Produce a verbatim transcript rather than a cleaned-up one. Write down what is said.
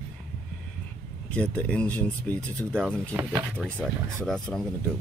Get the engine speed to two thousand, keep it there for three seconds. So that's what I'm gonna do.